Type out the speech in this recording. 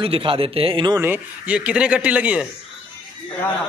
दिखा देते हैं इन्होंने। ये कितने कट्टी लगी हैं?